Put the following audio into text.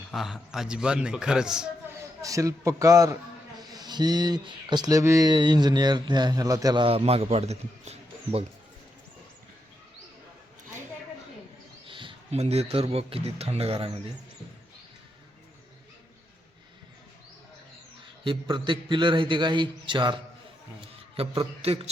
हा हा, अजिबात नाही. खरंच शिल्पकार ही कसले बी इंजिनियर ह्याला त्याला मागं पाडतात. बघ मंदिर तर बघ किती थंडगार आहे मध्ये. हे प्रत्येक पिलर आहे ते काही चार, या प्रत्येक.